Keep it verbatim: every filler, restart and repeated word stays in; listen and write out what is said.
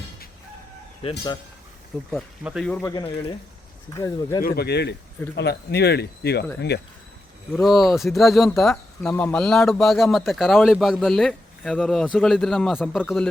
ಏನು sir? Super. ಮತ್ತು ಇವ್ರ ಬಗ್ಗೆನೂ ಹೇಳಿ. ಸಿದ್ದರಾಜ್ ಬಗ್ಗೆ. ಇವ್ರ ಬಗ್ಗೆ ಹೇಳಿ. ಅಲ್ಲ, ನೀವು ಹೇಳಿ ಈಗ ಹಂಗೆ. ಇವರು ಸಿದ್ದರಾಜು ಅಂತ. ನಮ್ಮ ಮಲೆನಾಡು ಭಾಗ ಮತ್ತು ಕರಾವಳಿ ಭಾಗದಲ್ಲಿ ಯಾವ್ದಾದ್ರು ಹಸುಗಳಿದ್ರೆ ನಮ್ಮ ಸಂಪರ್ಕದಲ್ಲಿ.